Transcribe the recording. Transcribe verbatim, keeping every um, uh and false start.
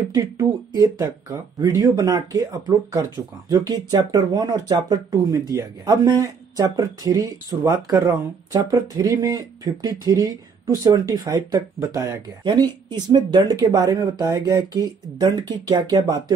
बावन ए तक का वीडियो बना के अपलोड कर चुका हूं, जो कि चैप्टर वन और चैप्टर टू में दिया गया। अब मैं चैप्टर थ्री शुरुआत कर रहा हूं। चैप्टर थ्री में तिरेपन टू पचहत्तर तक बताया गया, यानी इसमें दंड के बारे में बताया गया है कि दंड की क्या क्या बातें।